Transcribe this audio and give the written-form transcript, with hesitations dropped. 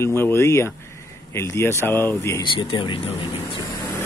El Nuevo Día, el día sábado 17 de abril de 2021.